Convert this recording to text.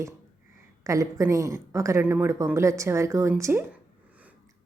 కలుపుకుని ఒక 2-3 పొంగులు వచ్చే వరకు ఉంచి.